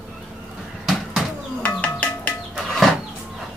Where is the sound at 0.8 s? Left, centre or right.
Centre.